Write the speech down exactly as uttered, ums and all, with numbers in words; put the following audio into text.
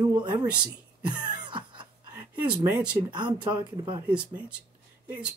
Will ever see. His mansion, I'm talking about his mansion. It's